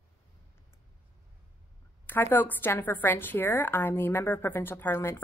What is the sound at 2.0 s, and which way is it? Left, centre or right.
A woman's voice, left.